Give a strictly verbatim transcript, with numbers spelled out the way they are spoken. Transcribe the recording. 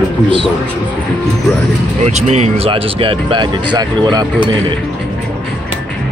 Wheel bounces if you keep riding. Which means I just got back exactly what I put in it.